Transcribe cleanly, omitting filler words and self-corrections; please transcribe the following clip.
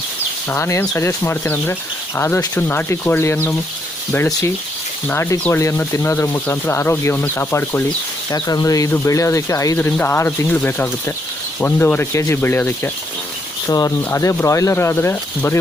ನಾನೇನು ಸಜೆಸ್ಟ್ ಮಾಡ್ತೀನಂದರೆ, ಆದಷ್ಟು ನಾಟಿ ಕೋಳಿಯನ್ನು ಬೆಳೆಸಿ, ನಾಟಿ ಕೋಳಿಯನ್ನು ತಿನ್ನೋದ್ರ ಮುಖಾಂತರ ಆರೋಗ್ಯವನ್ನು ಕಾಪಾಡಿಕೊಳ್ಳಿ. ಯಾಕಂದರೆ ಇದು ಬೆಳೆಯೋದಕ್ಕೆ 5ರಿಂದ 6 ತಿಂಗಳು ಬೇಕಾಗುತ್ತೆ 1.5 ಕೆಜಿ ಬೆಳೆಯೋದಕ್ಕೆ. ಸೊ ಅದೇ ಬ್ರಾಯ್ಲರ್ ಆದರೆ ಬರೀ.